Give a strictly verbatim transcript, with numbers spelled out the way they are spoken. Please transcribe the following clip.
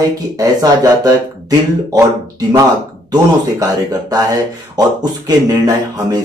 है कि ऐसा जातक दिल और दिमाग दोनों से कार्य करता है और उसके निर्णय हमेशा।